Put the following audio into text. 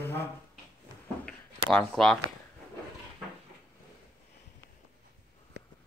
Alarm clock.